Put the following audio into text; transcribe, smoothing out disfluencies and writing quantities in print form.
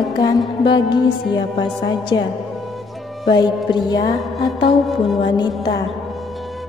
Bagi siapa saja, baik pria ataupun wanita.